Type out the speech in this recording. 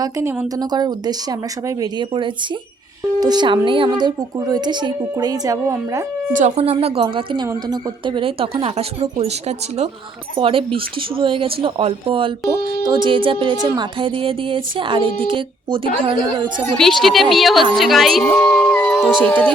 গঙ্গাকে নেমন্তন্ন করার উদ্দেশ্যে আমরা সবাই বেরিয়ে পড়েছি। তো সামনেই আমাদের পুকুর রয়েছে, সেই পুকুরেই যাব আমরা। যখন আমরা গঙ্গাকে নেমন্তন্ন করতে বেরোই তখন আকাশ পুরো পরিষ্কার ছিল, পরে বৃষ্টি শুরু হয়ে গেছিলো অল্প অল্প। তো যে যা পেরেছে মাথায় দিয়ে দিয়েছে, আর এদিকে প্রদীপ ধরানো রয়েছে বলে বৃষ্টিতে বিয়ে হচ্ছে গাইস। তো সেইটা দিয়ে।